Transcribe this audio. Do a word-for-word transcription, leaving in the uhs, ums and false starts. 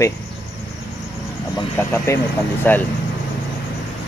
Habang kakape, may pandesal.